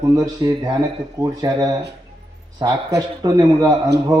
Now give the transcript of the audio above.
ಕುಂದರ್ಸಿ ಧ್ಯಾನಕ್ಕೆ ಕೂಡ್ಸ್ಯಾರ. ಸಾಕಷ್ಟು ನಿಮ್ಗೆ ಅನುಭವ.